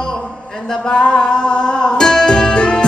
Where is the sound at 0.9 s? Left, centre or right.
Centre.